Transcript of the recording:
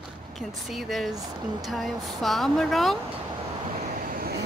You can see there's entire farm around.